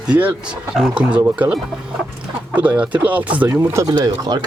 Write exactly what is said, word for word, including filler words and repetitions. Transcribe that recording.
Diğer gurkumuza bakalım. Bu da yatırlı, altı da yumurta bile yok.